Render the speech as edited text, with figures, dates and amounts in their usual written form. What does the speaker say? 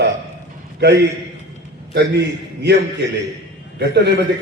काही त्यांनी नियम केले घटनेमध्ये.